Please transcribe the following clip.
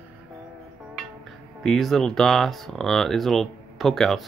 These little dots, these little poke outs.